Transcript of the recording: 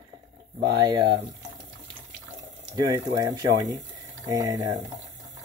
By doing it the way I'm showing you. And